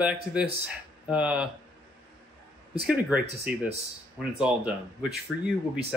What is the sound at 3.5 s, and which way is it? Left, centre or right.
Speech, right.